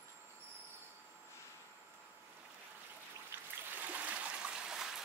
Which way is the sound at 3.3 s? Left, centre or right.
Right.